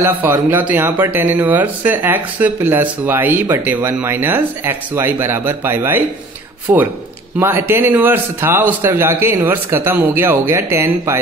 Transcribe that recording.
वाला फॉर्मूला। तो यहाँ पर tan inverse x plus y बटे 1 minus x Y बराबर pi by 4। Tan inverse था, उस तरफ जाके इनवर्स खत्म हो गया, हो गया टेन पाई।